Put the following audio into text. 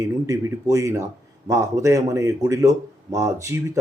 నుండి విడిపోయిన మా హృదయమనే గుడిలో మా జీవిత.